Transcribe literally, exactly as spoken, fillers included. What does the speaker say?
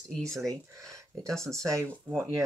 Easily. It doesn't say what year.